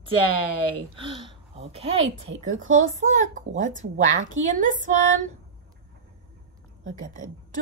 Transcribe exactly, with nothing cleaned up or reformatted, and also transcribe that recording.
Day. Okay, take a close look. What's wacky in this one? Look at the